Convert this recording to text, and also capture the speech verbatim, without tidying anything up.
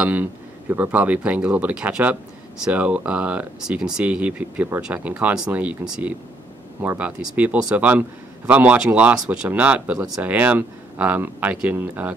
Um, people are probably playing a little bit of catch up. So, uh, so you can see here people are checking constantly. You can see more about these people. So if I'm if I'm watching Lost, which I'm not, but let's say I am, um, I can uh,